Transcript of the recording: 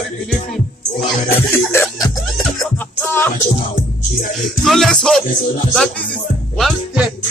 Believe him. So let's hope that this is one step.